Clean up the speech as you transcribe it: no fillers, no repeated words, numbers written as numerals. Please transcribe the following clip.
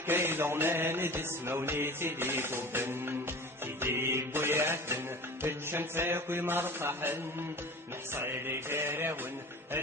كيلغمان دسموني تدي بوبن تدي بويعتن تشنتاكوي مرطحن نحصيلي كراون.